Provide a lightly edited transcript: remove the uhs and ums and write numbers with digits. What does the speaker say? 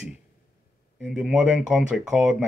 In the modern country called